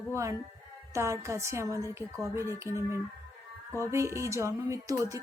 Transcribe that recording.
ভগবান তার কাছে আমাদেরকে কবে ডেকে নেবেন, কবে এই জন্ম মৃত্যু।